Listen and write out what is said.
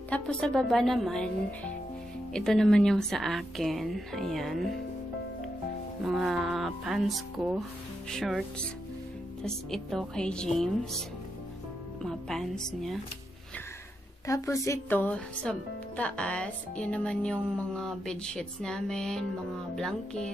Tapos sa baba naman, ito naman yung sa akin. Ayan. Mga pants ko, shorts. Tapos ito kay James. Mga pants niya. Tapos ito, sa taas, yun naman yung mga bedsheets namin, mga blanket.